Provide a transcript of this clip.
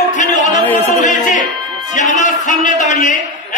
ওখানে অধঃপতন হয়েছে যে আমার সামনে দাঁড়িয়ে।